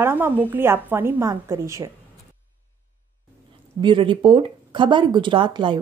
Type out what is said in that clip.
શાળામાં મોકલી આપવાની માંગ કરી છે. બ્યુરો રિપોર્ટ, ખબર ગુજરાત લાઈવ.